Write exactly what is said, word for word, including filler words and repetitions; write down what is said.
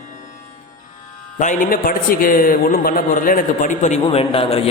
நான் இனிமேல் படிச்சு ஒன்றும் பண்ண போகிறதில்ல, எனக்கு படிப்பறிவும் வேண்டாங்கிற.